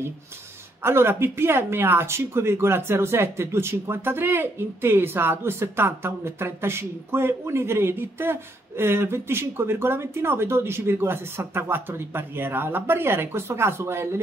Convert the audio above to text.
Allora, BPM a 5,07, 2,53, Intesa 2,70, 1,35, Unicredit 25,29, 12,64 di barriera. La barriera in questo caso è.